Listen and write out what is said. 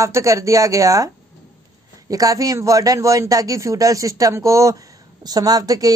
समाप्त कर दिया गया। ये काफी इंपॉर्टेंट पॉइंट था कि फ्यूडल सिस्टम को समाप्त।